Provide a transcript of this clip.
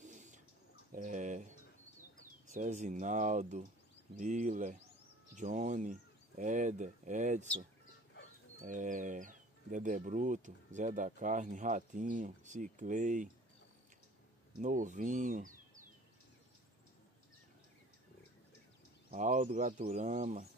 Cezinaldo, Miller, Johnny, Éder, Edson, Dedé Bruto, Zé da Carne, Ratinho, Ciclei, Novinho, Aldo Gaturama.